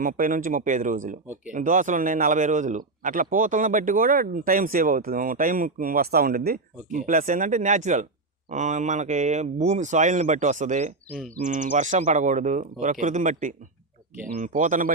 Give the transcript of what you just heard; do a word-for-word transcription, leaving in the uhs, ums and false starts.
ముప్పై నుంచి ముప్పై ఐదు రోజులు. ఓకే. దోసలు ఉన్నాయి నలభై రోజులు. అట్లా పూతలను బట్టి కూడా టైం సేవ్ అవుతుంది, టైం వస్తూ ఉంటుంది. ఓకే. ప్లస్ ఏంటంటే న్యాచురల్ మనకి భూమి సాయిల్ని బట్టి వస్తుంది, ఉమ్, వర్షం పడకూడదు, ప్రకృతిని బట్టి, ఓకే. ఉమ్, పూతను బట్టి.